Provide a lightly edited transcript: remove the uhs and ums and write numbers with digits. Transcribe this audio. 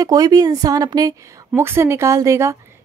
कोई भी इंसान अपने मुख से निकाल देगा।